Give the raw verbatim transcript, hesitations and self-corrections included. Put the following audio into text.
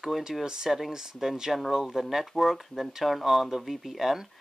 Go into your settings, then general, then network, then turn on the V P N.